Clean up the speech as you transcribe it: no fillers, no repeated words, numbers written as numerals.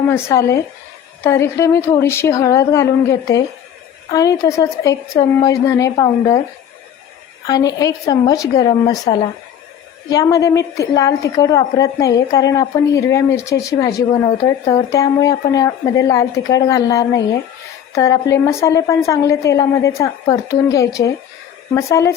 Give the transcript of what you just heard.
मसाले. तर इकडे मी थोडीशी हळद घालून घेते आणि तसंच 1 चम्मच धने पावडर आणि 1 चम्मच गरम मसाला. यामध्ये मी लाल तिखट वापरत नाही आहे, कारण आपण हिरव्या मिरचीची भाजी बनवतो आहे, तर त्यामुळे आपण यामध्ये लाल तिखट घालणार नाही आहे. तर आपले मसाले पण चांगले तेलामध्ये परतून घ्यायचे. मसाले.